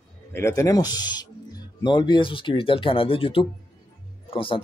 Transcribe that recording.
Ahí la tenemos. No olvides suscribirte al canal de YouTube. Constante.